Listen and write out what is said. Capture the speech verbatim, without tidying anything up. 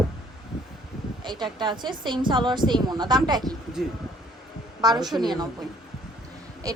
এটা একটা আছে, সেম সালোয়ার, সেম ওড়না, দামটা কি? জি। বারোশো নিরানব্বই।